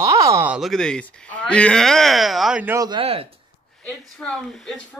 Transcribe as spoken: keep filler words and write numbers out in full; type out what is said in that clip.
Ah, look at these. All right. Yeah, I know that. It's from, it's from.